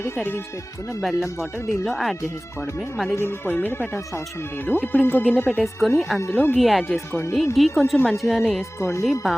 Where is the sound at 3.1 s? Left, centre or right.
Left.